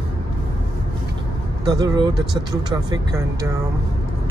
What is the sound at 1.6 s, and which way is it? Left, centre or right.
Speech, centre.